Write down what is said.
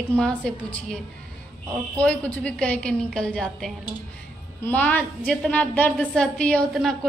एक माँ से पूछिए, और कोई कुछ भी कह के निकल जाते हैं लोग। माँ जितना दर्द सहती है उतना कोई।